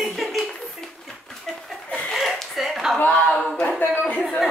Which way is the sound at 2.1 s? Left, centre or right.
Centre.